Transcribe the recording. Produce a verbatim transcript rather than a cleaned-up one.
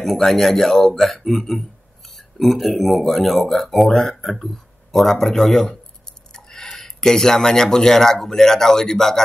Mukanya aja ogah. Mm-mm. Mm, mukanya ogah. Ora, aduh, ora percaya. Keislamannya pun saya ragu, bendera tauhid dibakar.